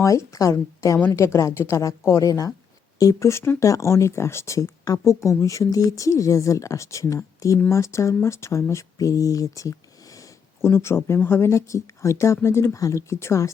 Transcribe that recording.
কারণ তেমন এটা গ্রাহ্য তারা করে না। এই প্রশ্নটা অনেক আসছে, আপু কমিশন দিয়েছি রেজাল্ট আসছে না, 3 মাস 4 মাস 6 মাস পেরিয়ে গেছে, কোনো প্রবলেম হবে নাকি? হয়তো আপনার জন্য ভালো কিছু।